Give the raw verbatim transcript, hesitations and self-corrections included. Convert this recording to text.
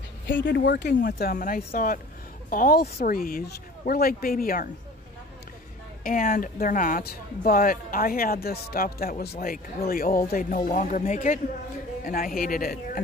Hated working with them, and I thought all threes were like baby yarn. And they're not, but I had this stuff that was like really old. They'd no longer make it, and I hated it. And